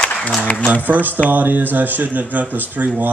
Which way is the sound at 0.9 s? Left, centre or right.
Right.